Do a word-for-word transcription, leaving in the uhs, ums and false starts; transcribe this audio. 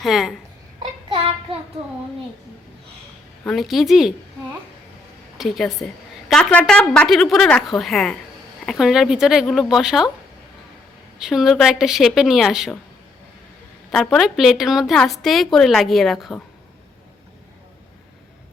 হ্যাঁ। আরে কাঁকড়া তো অনেক। অনেক ইজি। হ্যাঁ। ঠিক আছে, কাঁকড়াটা বাটির উপরে রাখো। হ্যাঁ, এখন এটার ভিতরে এগুলো বসাও, সুন্দর করে একটা শেপে নিয়ে আসো। তারপরে প্লেটের মধ্যে আস্তে করে লাগিয়ে রাখো।